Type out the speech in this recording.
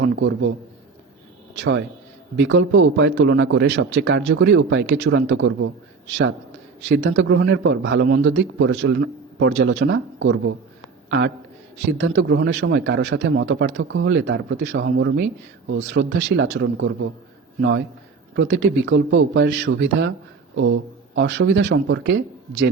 করব। 6. বিকল্প উপায় তুলনা করে সবচেয়ে কার্যকরী উপায়কে চূড়ান্ত করব। 7. সিদ্ধান্ত গ্রহণের পর ভালো মন্দ দিক পর্যালোচনা করব। 8. সিদ্ধান্ত গ্রহণের সময় কারো সাথে মতপার্থক্য হলে তার প্রতি সহমর্মী ও শ্রদ্ধাশীল আচরণ করব। 9. প্রতিটি বিকল্প উপায়ের সুবিধা ও অসুবিধা সম্পর্কে জেনে।